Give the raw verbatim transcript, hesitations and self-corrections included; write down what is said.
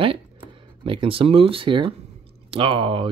Right, making some moves here. Oh,